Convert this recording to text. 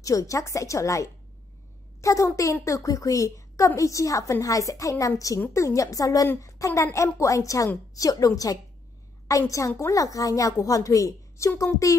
Chưa chắc sẽ trở lại. Theo thông tin từ Quy Quy, Cẩm Y Chi Hạ phần 2 sẽ thay nam chính từ Nhậm Gia Luân thành đàn em của anh chàng Triệu Đông Trạch. Anh chàng cũng là gà nhà của Hoàn Thủy, chung công ty.